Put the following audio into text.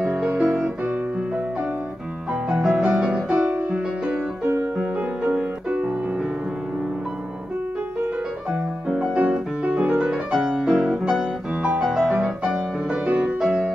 (no speech)